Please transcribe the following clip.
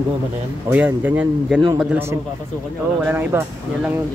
Goma na yan. O yan, dyan yan, dyan lang madalas yan. Papasukan niya. Oo, wala nang iba. Yan lang yun.